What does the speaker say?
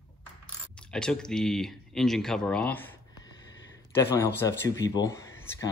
I took the engine cover off. Definitely helps to have two people. It's kind